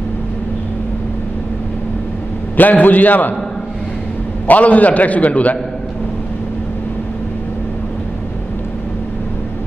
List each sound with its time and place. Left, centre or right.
2.5 s a man's voice: left
4.5 s a man's voice: left